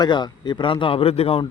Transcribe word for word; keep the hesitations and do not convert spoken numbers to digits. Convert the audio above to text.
ఈ ప్రాంతం అభివృద్ధిగా ఉంటుంది.